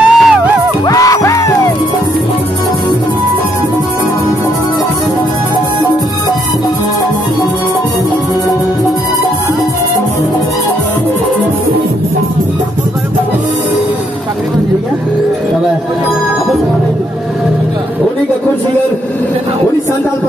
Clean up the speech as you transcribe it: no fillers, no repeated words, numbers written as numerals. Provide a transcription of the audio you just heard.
ᱛᱚᱵᱮ ᱟᱵᱚ ᱥᱟᱢᱟᱝ ᱩᱱᱤ ᱜᱟᱹᱠᱷᱩᱲ ᱥᱤᱝᱜᱟᱨ, ᱩᱱᱤ ᱥᱟᱱᱛᱟᱲ।